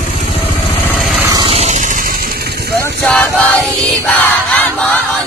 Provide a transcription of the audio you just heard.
ସ୍ୱଚ୍ଛ କରିବା ଆମ।